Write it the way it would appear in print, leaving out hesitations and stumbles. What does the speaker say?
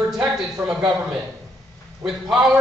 Protected from a government with power.